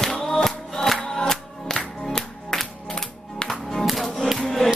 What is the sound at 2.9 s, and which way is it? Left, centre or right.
Music, centre.